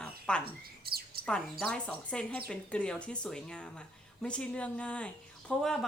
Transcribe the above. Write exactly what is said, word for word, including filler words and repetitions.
ปั่น ปั่นได้สองเส้นให้เป็นเกลียวที่สวยงามอ่ะไม่ใช่เรื่องง่าย เพราะว่า